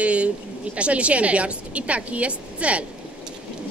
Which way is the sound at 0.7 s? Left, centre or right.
Right.